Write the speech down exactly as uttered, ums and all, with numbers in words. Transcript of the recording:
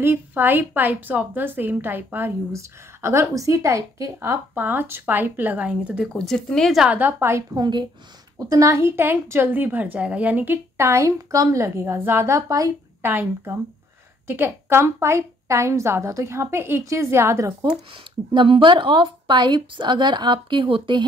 Five pipes of the same type are used. अगर उसी type के आप पांच पाइप लगाएंगे तो देखो जितने ज़्यादा पाइप होंगे उतना ही टैंक जल्दी भर जाएगा, यानी कि टाइम कम लगेगा। ज़्यादा पाइप टाइम कम, ठीक है, कम पाइप टाइम ज़्यादा। तो यहाँ पे एक चीज़ याद रखो, number of pipes अगर आपके होते हैं।